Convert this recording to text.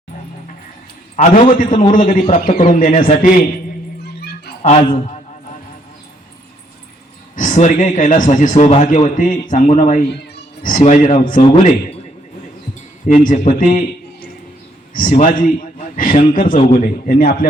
अधोगतीतून ऊर्ध्वगती प्राप्त करून देण्यासाठी आज स्वर्गीय कैलासवासी सौभाग्यवती चांगुणाबाई शिवाजीराव चौगुले यांचे पती शिवाजी शंकर चौगुले यांनी आपल्या.